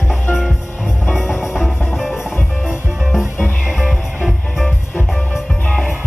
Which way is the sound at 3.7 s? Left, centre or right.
Centre.